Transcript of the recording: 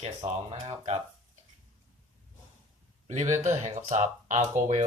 กรด2นะครับกับ Liberator แห่งคำสาปอาโกเวล